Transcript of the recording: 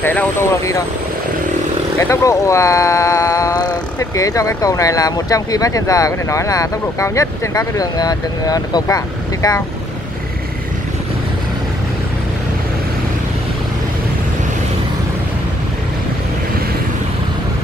Thấy là ô tô là đi thôi. Cái tốc độ thiết kế cho cái cầu này là 100 km/h, có thể nói là tốc độ cao nhất trên các cái đường cầu cạn trên cao.